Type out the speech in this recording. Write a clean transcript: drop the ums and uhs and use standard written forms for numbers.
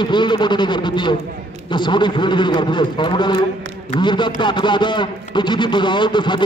فیلڈ منڈے نے کر دتی ہے تے سوہنی فیلڈ جیہڑی کر دتی ہے۔ ساؤنڈ والے ویر دا دھنواد ہے وی جیہدی بدولت ساڈے۔